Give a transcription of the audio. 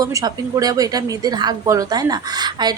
আমি শপিং করে যাবো, এটা মেয়েদের হাক বলো, তাই না? আর।